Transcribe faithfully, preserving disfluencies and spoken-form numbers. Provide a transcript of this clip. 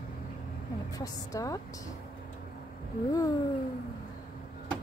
I'm gonna press start. Ooh.